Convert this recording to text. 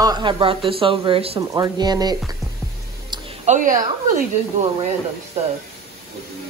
Aunt had brought this over, some organic. Oh yeah, I'm really just doing random stuff.